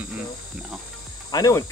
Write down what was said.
No. I know in